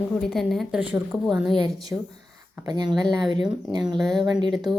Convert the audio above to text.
കൂടി തന്നെ തൃശ്ശൂർക്ക് പോകാമെന്ന് വിചാരിച്ചു. അപ്പം ഞങ്ങളെല്ലാവരും ഞങ്ങൾ വണ്ടിയെടുത്തു.